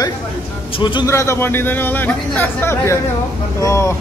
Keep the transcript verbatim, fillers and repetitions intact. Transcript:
है छुचुन्द्रा त बनिँदैन होला नि।